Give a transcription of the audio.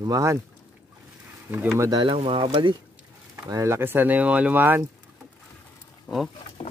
Lumahan. Medyo madalang mga kabady. Malalaki sana yung mga lumahan. Oh.